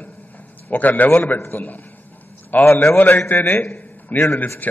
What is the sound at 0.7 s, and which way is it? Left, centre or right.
A man's voice, left.